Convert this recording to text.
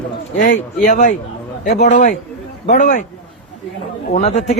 এই ইয়া ভাই, এ বড় ভাই, বড় ভাই, ওনাদের থেকে।